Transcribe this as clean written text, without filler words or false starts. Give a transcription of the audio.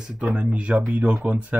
Jestli to není žabí dokonce.